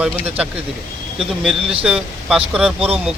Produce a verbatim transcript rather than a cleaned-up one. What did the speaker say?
ভাই বোনদের চাকরি দিবে, কিন্তু মেরিট লিস্টে পাশ করার পরও মুখ।